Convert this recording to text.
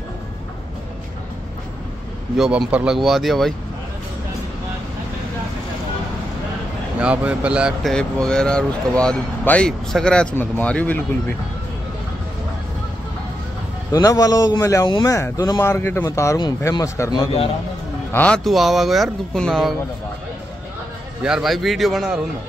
यो bumper लगवा दिया भाई। यहाँ पे ब्लैक टेप वगैरह, और उसके बाद भाई स्क्रैच मत मारियो बिल्कुल भी। तो ना व्लॉग में ले आऊंगा मैं, तो ना मार्केट में तारूं, फेमस करना तुम। हाँ तू आवागो यार, तू कौन आवागो यार भाई, वीडियो बना रहा हूँ ना।